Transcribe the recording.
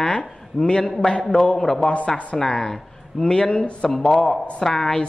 មានបេះដូងរបស់សាសនា មានសម្បកស្រាយ។